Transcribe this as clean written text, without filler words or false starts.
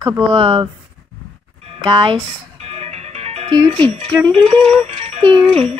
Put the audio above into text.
Couple of guys.